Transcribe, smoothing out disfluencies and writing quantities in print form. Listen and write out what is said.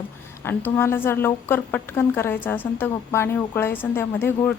आणि तुम्हाला जर लवकर पटकन करायचं असेल तर पाणी उकळायचं आणि त्यामध्ये गूळ.